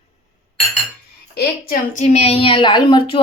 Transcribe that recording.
1 ચમચી મેં અહીંયા લાલ મરચું.